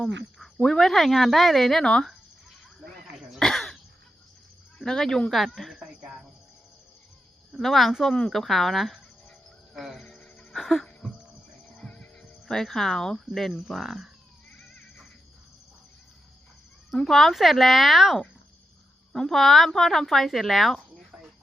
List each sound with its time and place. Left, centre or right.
0.0 s cricket: centre
0.6 s speech: centre
3.3 s throat clearing: centre
4.8 s speech: centre
5.7 s speech: centre
7.5 s speech: centre
11.7 s music: centre
13.1 s speech: centre
17.0 s speech: centre